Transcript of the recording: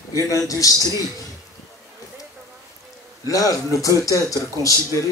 Une industrie. L'art ne peut être considéré.